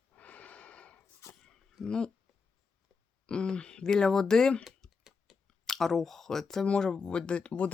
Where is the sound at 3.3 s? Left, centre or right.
Centre.